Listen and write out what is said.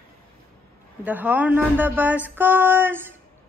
The horn on the bus goes.